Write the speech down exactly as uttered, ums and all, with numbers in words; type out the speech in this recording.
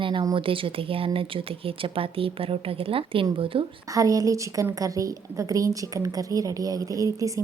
ನಾವು ಮುದ್ದೆ ಜೊತೆಗೆ, ಅನ್ನದ ಜೊತೆಗೆ, ಚಪಾತಿ, ಪರೋಟಾಗೆಲ್ಲ ತಿನ್ಬೋದು. Hariyali chicken curry, green chicken curry ರೆಡಿಯಾಗಿದೆ. ಈ ರೀತಿ.